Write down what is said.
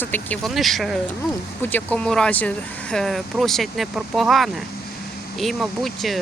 Все-таки вони ж, ну, в будь-якому разі просять не про погане. І, мабуть,